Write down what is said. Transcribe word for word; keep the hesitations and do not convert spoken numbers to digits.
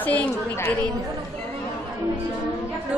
Pusing mikirin.